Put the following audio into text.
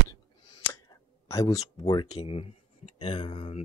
I was working and